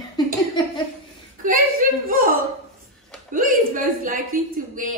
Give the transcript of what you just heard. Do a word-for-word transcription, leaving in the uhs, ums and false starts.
Question four. Who is most likely to wear